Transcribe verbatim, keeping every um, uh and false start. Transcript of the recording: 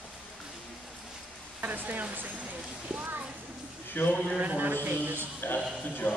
Gotta stay on the same page. Show your horses at the job.